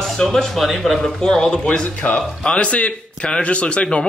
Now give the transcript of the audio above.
So much money, but I'm going to pour all the boys a cup. Honestly, it kind of just looks like normal.